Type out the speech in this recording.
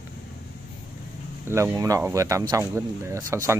Lông hôm nọ vừa tắm xong cứ xoăn xoăn.